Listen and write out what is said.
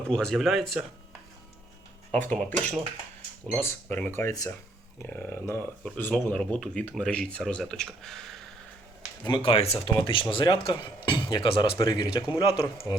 Напруга з'являється, автоматично у нас перемикається знову на роботу від мережі ця розеточка. Вмикається автоматично зарядка, яка зараз перевірить акумулятор. Вона